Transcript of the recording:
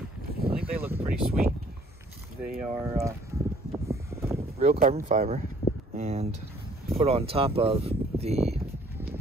I think they look pretty sweet. They are real carbon fiber and put on top of the